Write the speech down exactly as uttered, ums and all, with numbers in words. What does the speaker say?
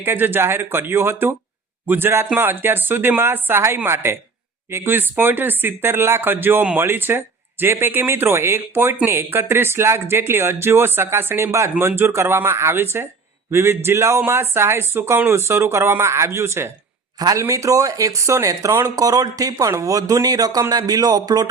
Package જાહેર કર્યું હતું. ગુજરાતમાં અત્યાર સુધીમાં સહાય માટે એકવીસ પોઈન્ટ સિત્તેર લાખ અરજીઓ મળી છે, જે પૈકી મિત્રો, એક પોઈન્ટ ને એકત્રીસ લાખ જેટલી અરજીઓ ચકાસણી બાદ મંજૂર કરવામાં આવી છે. વિવિધ જિલ્લાઓમાં સહાય ચૂકવણું શરૂ કરવામાં આવ્યું છે. હાલ મિત્રો, એકસો ને ત્રણ કરોડથી પણ વધુની રકમના બિલો અપલોડ.